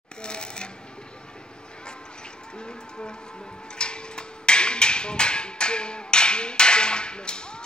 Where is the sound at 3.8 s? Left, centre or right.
Left.